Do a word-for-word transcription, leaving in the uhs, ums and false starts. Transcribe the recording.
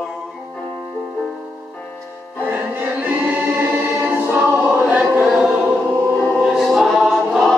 En je ligt zo lekker, je slaapt.